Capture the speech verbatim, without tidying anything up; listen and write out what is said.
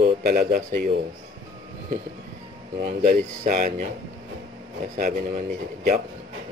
Talaga sa'yo. Mukhang galit si Sanya. Kaya sabi naman ni Jack.